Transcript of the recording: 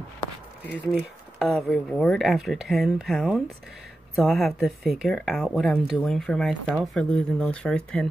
Excuse me, a reward after 10 pounds. So I'll have to figure out what I'm doing for myself for losing those first 10